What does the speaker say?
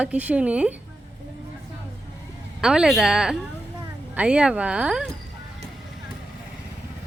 కిషుని అవలేదా? అయ్యావా?